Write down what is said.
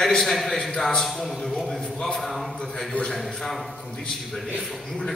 Tijdens zijn presentatie kondigde Robin vooraf aan dat hij door zijn lichamelijke conditie wellicht wat moeilijk